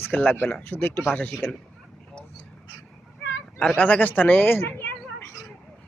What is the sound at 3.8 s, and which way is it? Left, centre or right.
Speech, left.